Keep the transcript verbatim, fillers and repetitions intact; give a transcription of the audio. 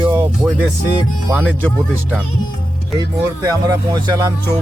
বৈদেশিক বাণিজ্য প্রতিষ্ঠান। এই মুহূর্তে আমরা পৌঁছালাম।